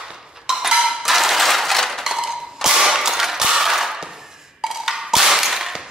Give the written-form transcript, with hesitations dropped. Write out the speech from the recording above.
(no speech)